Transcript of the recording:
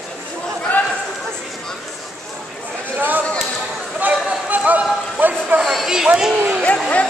Up, waist behind.